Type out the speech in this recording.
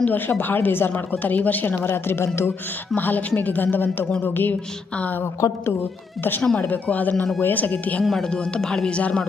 ಒಂದು ವರ್ಷ ಭಾಳ ಬೇಜಾರು ಮಾಡ್ಕೋತಾರೆ. ಈ ವರ್ಷ ನವರಾತ್ರಿ ಬಂತು, ಮಹಾಲಕ್ಷ್ಮಿಗೆ ಗಂಧವನ್ನು ತೊಗೊಂಡೋಗಿ ಕೊಟ್ಟು ದರ್ಶನ ಮಾಡಬೇಕು, ಆದ್ರೆ ನನಗೆ ವಯಸ್ಸಾಗೈತಿ, ಹೆಂಗೆ ಮಾಡೋದು ಅಂತ ಭಾಳ ಬೇಜಾರು.